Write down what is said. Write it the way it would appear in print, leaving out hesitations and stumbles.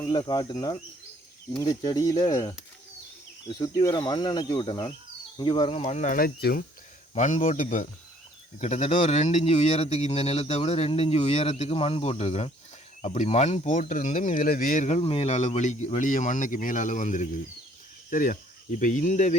காட்டுனா இந்த செடியில் சுற்றி வர மண் அணைச்சி விட்டேன் நான். இங்கே பாருங்கள், மண் அணைச்சும் மண் போட்டு இப்போ கிட்டத்தட்ட ஒரு 2 இன்ச்சு உயரத்துக்கு, இந்த நிலத்தை விட 2 இன்ச்சு உயரத்துக்கு மண் போட்டிருக்கிறேன். அப்படி மண் போட்டிருந்தும் இதில் வேர்கள் மேலால் வெளியே மண்ணுக்கு மேலால் வந்திருக்குது. சரியா? இப்போ இந்த